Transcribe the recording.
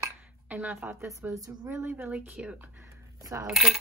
And I thought this was really, really cute. So I'll just